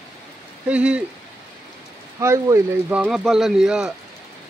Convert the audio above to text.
Hei hi highway lei vanga bal a ni a.